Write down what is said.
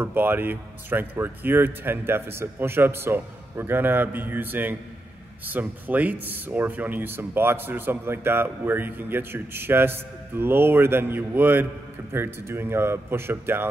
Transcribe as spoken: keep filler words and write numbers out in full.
Body strength work here, ten deficit push-ups. So we're gonna be using some plates, or if you wanna use some boxes or something like that, where you can get your chest lower than you would compared to doing a push-up down.